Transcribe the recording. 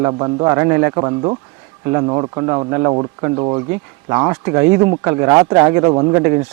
ಎಲ್ಲ ಬಂದು, ಅರಣ್ಯ ಇಲಾಖೆ ಬಂದು ಎಲ್ಲ ನೋಡ್ಕೊಂಡು ಅವ್ರನ್ನೆಲ್ಲ ಹುಡ್ಕೊಂಡು ಹೋಗಿ ಲಾಸ್ಟಿಗೆ 5:45ಗೆ ರಾತ್ರಿ ಆಗಿರೋದು 1 ಗಂಟೆಗೆ.